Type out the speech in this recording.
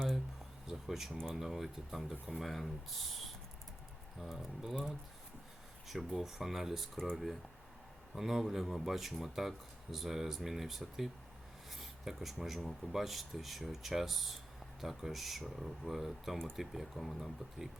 Захочемо оновити там документ blood, щоб був аналіз крові. Оновлюємо, бачимо, так, змінився тип. Також можемо побачити, що час також в тому типі, якому нам потрібен.